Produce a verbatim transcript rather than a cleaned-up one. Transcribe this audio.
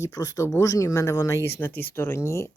Її просто обожнюю, в мене вона є на тій стороні.